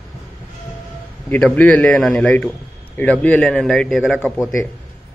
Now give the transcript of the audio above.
ఈ WLAN అనే light, ఈ WLAN అనే లైట్ ఎగలకపోతే.